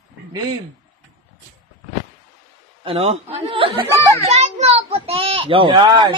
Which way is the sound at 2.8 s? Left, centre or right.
Right.